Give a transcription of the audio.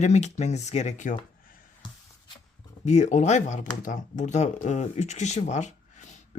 Mi gitmeniz gerekiyor? Bir olay var burada. Burada üç kişi var.